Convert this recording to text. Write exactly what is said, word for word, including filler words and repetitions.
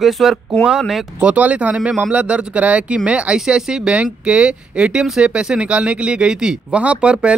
योगेश्वर कुआं ने कोतवाली थाने में मामला दर्ज कराया कि मैं आई सी आई सी आई बैंक के A T M से पैसे निकालने के लिए गई थी। वहां पर पहले।